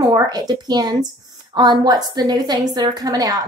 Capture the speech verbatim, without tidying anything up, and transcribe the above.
more. It depends on what's the new things that are coming out.